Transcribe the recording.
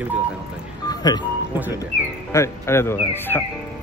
てみてください、本当に。はい。面白いんで。はい、ありがとうございました。